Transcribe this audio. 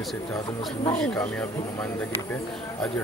इत्तेहादुल मुस्लिमीन की कामयाब नुमाइंदगी पे आज।